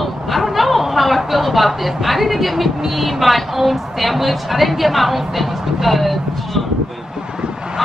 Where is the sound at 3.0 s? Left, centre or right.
Centre.